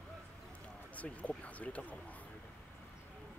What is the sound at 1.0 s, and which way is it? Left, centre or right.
Speech, left.